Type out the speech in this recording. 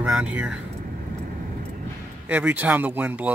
Around here. Every time the wind blows.